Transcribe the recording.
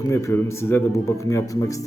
yapıyorum. Sizler de bu bakımı yaptırmak